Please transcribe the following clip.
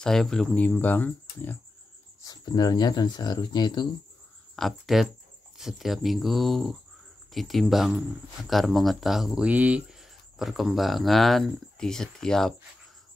Saya belum nimbang ya. Sebenarnya dan seharusnya itu update setiap minggu ditimbang agar mengetahui perkembangan di setiap.